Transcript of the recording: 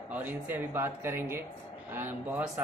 और इनसे अभी बात करेंगे। बहुत।